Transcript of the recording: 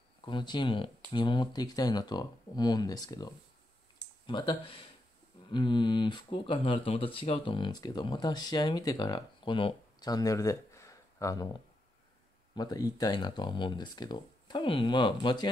このチームを見守っていきたいなとは思うんですけど、また、福岡になるとまた違うと思うんですけど、また試合見てからこのチャンネルで、また言いたいなとは思うんですけど、多分まあ間違い